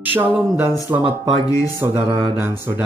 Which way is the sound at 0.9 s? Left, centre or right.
Centre.